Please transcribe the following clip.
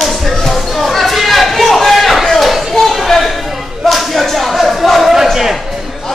Back to your jab. Back.